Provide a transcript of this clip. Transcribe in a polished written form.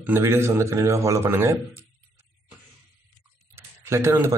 இந்த வீடியோஸ் வந்து கண்டினியூவாக ஃபாலோ பண்ணுங்கள். லெட்டர் வந்து.